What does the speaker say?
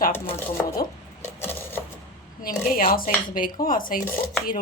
Chop ಮಾಡ್ಕೊಬೋದು. ನಿಮಗೆ ಯಾವ ಸೈಜ್ ಬೇಕೋ ಆ ಸೈಜು ಈರುಳ್ಳಿ.